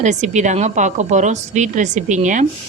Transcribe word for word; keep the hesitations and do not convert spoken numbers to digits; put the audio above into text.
Recipe தாங்க பார்க்க போகிறோம். ஸ்வீட் ரெசிபிங்க.